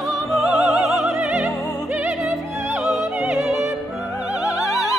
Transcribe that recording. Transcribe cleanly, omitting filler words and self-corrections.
Amore.